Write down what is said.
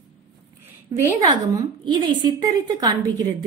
வேதாகமம் இதை சித்தரித்து காண்பிக்கிறது.